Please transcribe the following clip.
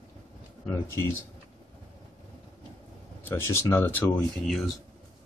The keys. So it's just another tool you can use.